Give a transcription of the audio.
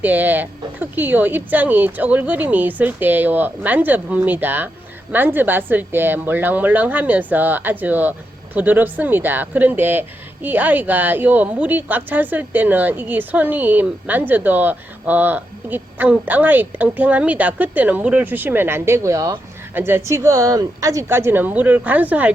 때 특히 요 잎장이 쪼글거림이 있을 때 요 만져봅니다. 만져봤을 때 몰랑몰랑 하면서 아주 부드럽습니다. 그런데 이 아이가 요 물이 꽉 찼을 때는 이게 손이 만져도 이게 땅땅하게 땅탱합니다. 그때는 물을 주시면 안 되고요. 이제 지금 아직까지는 물을 관수할